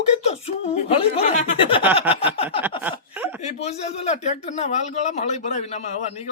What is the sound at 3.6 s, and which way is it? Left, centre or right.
Speech, centre.